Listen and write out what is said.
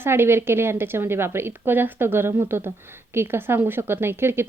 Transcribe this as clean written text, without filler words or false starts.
Sari wear केली आणि त्याच्यामध्ये बापरे इतकं जास्त गरम होत होतं की का सांगू शकत नाही. खिडकीत.